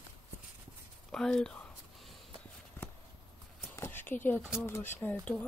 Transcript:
Alter. Ich gehe jetzt nur so schnell durch.